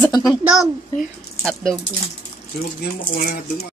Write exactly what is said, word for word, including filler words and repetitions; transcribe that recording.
Hotdog. Hotdog. Huwag niyo makuha ng hotdog.